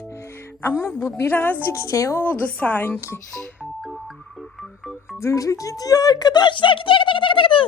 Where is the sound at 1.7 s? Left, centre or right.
Left.